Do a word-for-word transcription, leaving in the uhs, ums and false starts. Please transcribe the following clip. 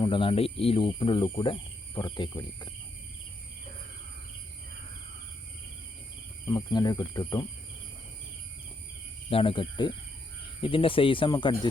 കൊണ്ടുവന്നാണ്ട് ഈ ലൂപ്പിന്റെ ഉള്ളിൽ കൂടെ പുറത്തേക്ക് വലിക്കുക. നമുക്കിങ്ങനെ ഒരു കെട്ടിട്ടും. ഇതാണ് കെട്ട്. ഇതിന്റെ സൈസ് നമുക്ക് അഡ്ജസ്റ്റ്.